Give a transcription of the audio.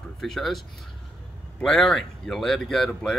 At Fishos. Blowering, you're allowed to go to Blowering.